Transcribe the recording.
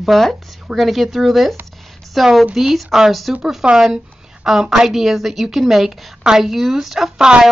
But we're going to get through this. So these are super fun ideas that you can make. I used a file.